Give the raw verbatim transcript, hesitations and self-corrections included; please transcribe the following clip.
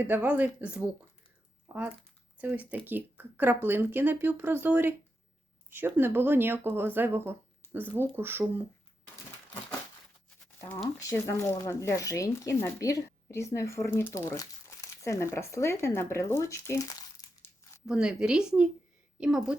Видавали звук. А це ось такі краплинки напівпрозорі, щоб не було ніякого зайвого звуку, шуму. Так, ще замовила для Женьки набір різної фурнітури. Це на браслети, на брелочки. Вони різні і, мабуть,